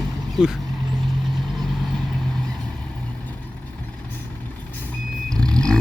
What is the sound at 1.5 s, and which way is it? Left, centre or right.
Vehicle, centre.